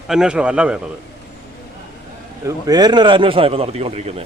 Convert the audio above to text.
അന്വേഷണമല്ല വേണ്ടത്. പേരിനൊരു അന്വേഷണമാണ് ഇപ്പോൾ നടത്തിക്കൊണ്ടിരിക്കുന്നത്.